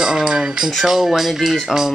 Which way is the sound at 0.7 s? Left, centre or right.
Centre.